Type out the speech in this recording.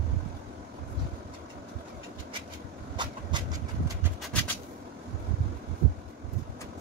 (no speech)